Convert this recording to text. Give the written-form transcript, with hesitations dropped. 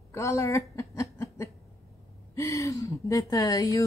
Color that you.